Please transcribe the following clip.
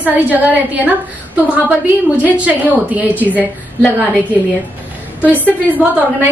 सारी जगह रहती है ना, तो वहां पर भी मुझे चाहिए होती है ये चीजें लगाने के लिए। तो इससे फेस बहुत ऑर्गेनाइज।